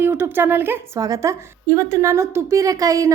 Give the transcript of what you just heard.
YouTube ಚಾನಲ್ಗೆ ಸ್ವಾಗತ. ಇವತ್ತು ನಾನು ತುಪ್ಪಿರೆಕಾಯಿನ.